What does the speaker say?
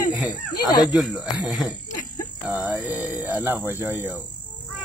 A bɛ joli lɔ? A n'a fɔ sɔ ye o.